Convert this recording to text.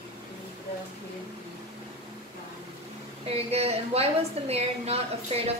Very good. And why was the mayor not afraid of